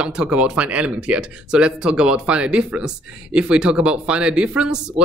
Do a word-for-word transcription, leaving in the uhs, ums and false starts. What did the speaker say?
Don't talk about finite element yet. So let's talk about finite difference. If we talk about finite difference, what